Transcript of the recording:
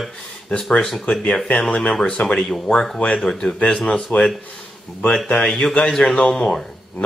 This person could be a family member, somebody you work with or do business with. But you guys are no more.